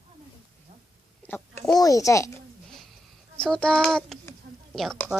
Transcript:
넣고 이제 소다 엮어.